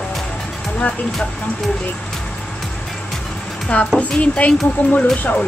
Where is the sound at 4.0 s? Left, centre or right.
Left.